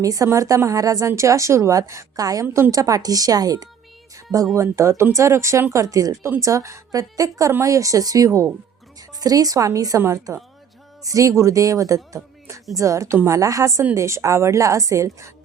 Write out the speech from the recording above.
समर्थ महाराजांचे आशीर्वाद कायम तुमच्या पाठीशी आहेत. भगवंत तुमचं रक्षण करतील. तुमचं प्रत्येक कर्म यशस्वी हो. श्री स्वामी समर्थ. श्री गुरुदेव दत्त. जर तुम्हाला हा संदेश आवडला असेल.